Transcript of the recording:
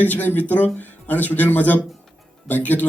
सगळे मित्र आणि सुनील माझा बँकेतला.